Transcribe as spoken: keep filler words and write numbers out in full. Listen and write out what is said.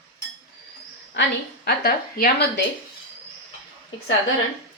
आणि आता यामध्ये एक साधारण.